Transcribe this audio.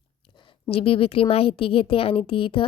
जी BB cream आहे ती घेते आणि ती इथं.